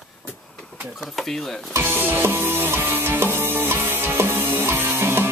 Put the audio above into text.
I've got to feel it.